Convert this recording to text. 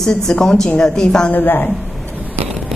是子宫颈的地方，对不对？